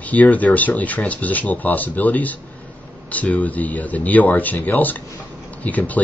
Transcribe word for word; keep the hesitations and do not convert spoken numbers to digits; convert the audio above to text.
Here there are certainly transpositional possibilities to the, uh, the Neo-Archangelsk. He can play